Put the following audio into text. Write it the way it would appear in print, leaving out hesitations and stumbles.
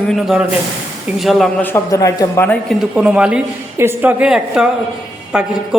বিভিন্ন ধরনের ইনশাল্লাহ আমরা সব ধরনের আইটেম বানাই, কিন্তু কোনো মালই স্টকে একটা পাখির।